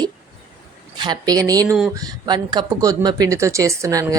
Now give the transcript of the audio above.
హ్యాపీగా నేను 1 కప్పు గోధుమ పిండితో చేస్తున్నాను.